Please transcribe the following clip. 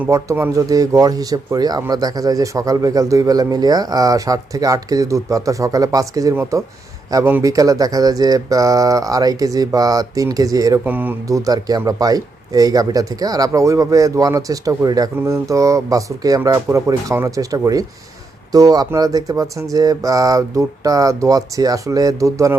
বর্তমান যদি গড় হিসেব করি, আমরা দেখা যায় যে সকাল বিকাল দুই বেলা মিলিয়ে 7 থেকে 8 কেজি দুধ পাই, অর্থাৎ সকালে 5 কেজির মতো এবং বিকালে দেখা যায় যে 2.5 কেজি বা 3 কেজি এরকম দুধ আর কি আমরা পাই এই গাভীটা থেকে। আর আমরা ওইভাবে দোয়ানোর চেষ্টা করি না, এখন পর্যন্ত বাছুরকে আমরা পুরোপুরি খাওয়ানোর চেষ্টা করি। তো আপনারা দেখতে পাচ্ছেন যে দুধটা দোয়াচ্ছি। আসলে দুধ দোয়ানোর